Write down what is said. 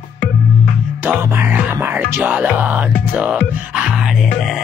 তোমার আমার জ্বলন্ত আরে।